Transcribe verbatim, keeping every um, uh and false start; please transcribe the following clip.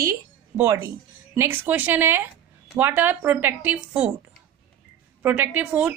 Body. Next question है, what are protective food? Protective food.